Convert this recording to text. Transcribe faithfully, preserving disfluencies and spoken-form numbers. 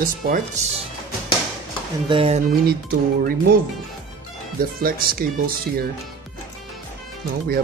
These parts, and then we need to remove the flex cables here. No, we have.